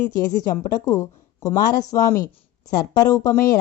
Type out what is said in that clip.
చేసి చంపుటకు కుమారస్వామి సర్పరూపమై.